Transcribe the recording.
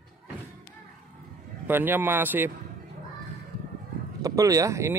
Bannya masih tebel ya. Ini